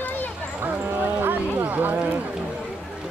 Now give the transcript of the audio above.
愛が。